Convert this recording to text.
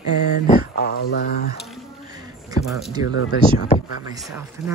And I'll come out and do a little bit of shopping by myself. And